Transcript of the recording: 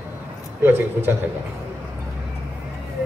呢個政府真係咁。